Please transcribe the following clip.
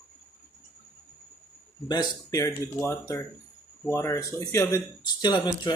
Best paired with water. So if you still haven't tried.